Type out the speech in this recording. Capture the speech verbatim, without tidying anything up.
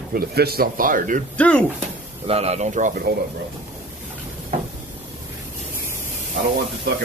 Bro, the fish is on fire, dude. Dude! No, no, don't drop it. Hold up, bro. I don't want this fucking.